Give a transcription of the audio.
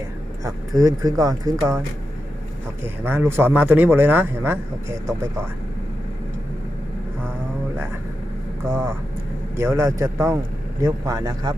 อ่ะคืนคืนก่อนคืนก่อน โอเคเห็นไหมลูกศรมาตัวนี้หมดเลยนะเห็นไหมโอเคตรงไปก่อน เอาละ ก็เดี๋ยวเราจะต้องเลี้ยวขวานะครับ